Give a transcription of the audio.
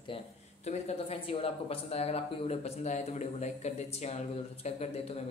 हैं। तो उम्मीद करता हूँ फ्रेंड्स ये वीडियो आपको पसंद आया। अगर आपको ये वीडियो पसंद आए तो वीडियो को लाइक कर दे, चैनल को सब्सक्राइब कर दे। तो मैं।